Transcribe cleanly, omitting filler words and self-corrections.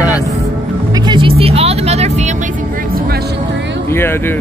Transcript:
Because you see all the other families and groups rushing through. Yeah, I do.